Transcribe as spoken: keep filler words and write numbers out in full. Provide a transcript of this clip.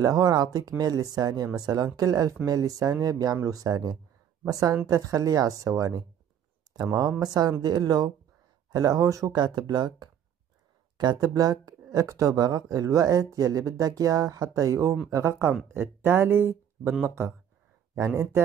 هلا هون أعطيك ميلي ثانية، مثلا كل ألف ميلي ثانية بيعملوا ثانية، مثلا انت تخليها على الثواني. تمام. مثلا بدي أقول له هلا هون شو كاتب لك؟ كاتب لك اكتب الوقت يلي بدك اياه حتى يقوم الرقم التالي بالنقر. يعني انت.